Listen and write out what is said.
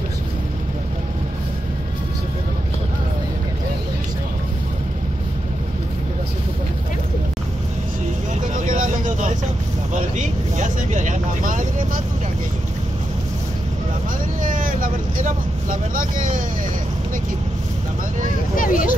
Si yo tengo que darle Volví, ya se envió. La madre más dura que yo. La madre, la verdad que un equipo. La madre.